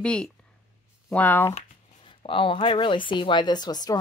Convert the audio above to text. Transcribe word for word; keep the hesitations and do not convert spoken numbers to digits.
Beat. Wow. Wow, I really see why this was storm.